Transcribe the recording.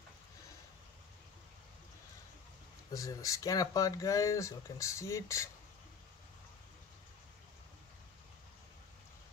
This is the scanner part, guys. You can see it.